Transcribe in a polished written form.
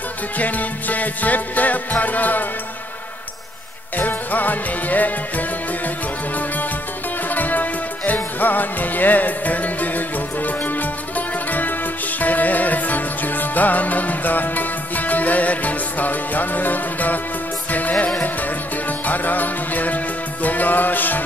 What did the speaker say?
Tükenince cepte para, evhaneye döndü yolu. Evhaneye döndü yolu. Şerefi cüzdanında, ipleri sağ yanında, senelerdir haram yer dolaşıyor.